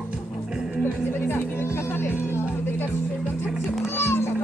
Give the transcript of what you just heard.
Teďka tady. Teďka tam tak třeba.